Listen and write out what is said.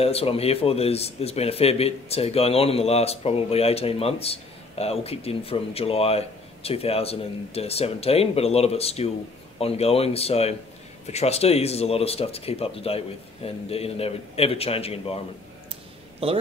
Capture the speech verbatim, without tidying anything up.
That's what I'm here for. There's, there's been a fair bit uh, going on in the last probably eighteen months, uh, all kicked in from July two thousand seventeen, but a lot of it's still ongoing. So for trustees, there's a lot of stuff to keep up to date with and in an ever, ever-changing environment. Are there